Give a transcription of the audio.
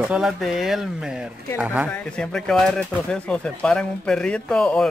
Son las de Elmer. Ajá. Que siempre que va de retroceso se paran un perrito o